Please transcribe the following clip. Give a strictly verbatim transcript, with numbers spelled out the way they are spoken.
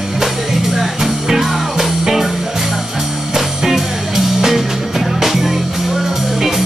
(no speech)